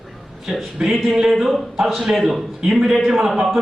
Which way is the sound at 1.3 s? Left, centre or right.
Centre.